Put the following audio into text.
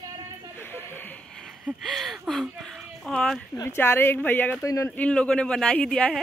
और बेचारे एक भैया का तो इन लोगों ने बना ही दिया है।